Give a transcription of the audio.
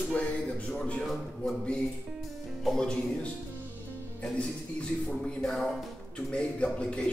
Way the absorption won't be homogeneous, and this is easy for me now to make the application.